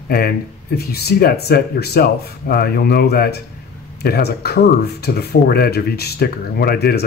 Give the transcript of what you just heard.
And if you see that set yourself, you'll know that it has a curve to the forward edge of each sticker. And what I did is